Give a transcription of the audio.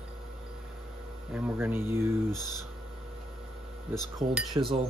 And we're going to use this cold chisel.